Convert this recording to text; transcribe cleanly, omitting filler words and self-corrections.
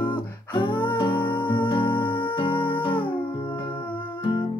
Heart.